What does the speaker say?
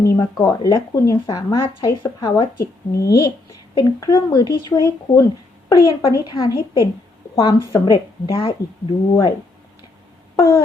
มีมาก่อน และคุณยังสามารถใช้สภาวะจิตนี้ เป็นเครื่องมือที่ช่วยให้คุณเปลี่ยนปณิธานให้เป็นความสำเร็จได้อีกด้วย เปิ